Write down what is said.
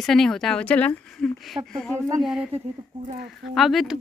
ऐसा नहीं होता हो चला। सब तो हम लोग यहाँ रहते थे तो पूरा। अब तो।